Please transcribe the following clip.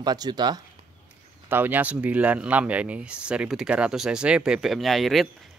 4 juta. Tahunnya 96 ya ini, 1300 cc, BBM nya irit.